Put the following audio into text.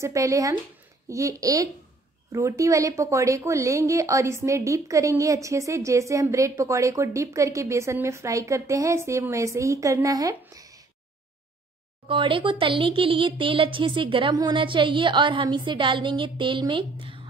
सबसे पहले हम ये एक रोटी वाले पकौड़े को लेंगे और इसमें डीप करेंगे अच्छे से। जैसे हम ब्रेड पकौड़े को डीप करके बेसन में फ्राई करते हैं, सेम वैसे ही करना है। पकौड़े को तलने के लिए तेल अच्छे से गर्म होना चाहिए और हम इसे डाल देंगे तेल में।